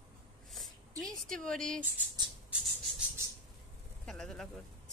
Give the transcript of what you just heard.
মিষ্টি বড়ি খেলাধুলা করছে।